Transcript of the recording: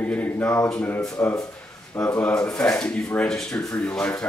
Get an acknowledgement of the fact that you've registered for your lifetime.